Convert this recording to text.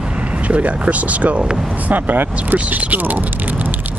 So we got Crystal Skull. It's not bad. It's Crystal Skull.